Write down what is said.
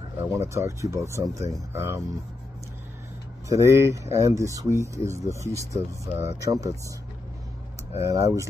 I want to talk to you about something. Today and this week is the Feast of Trumpets, and I was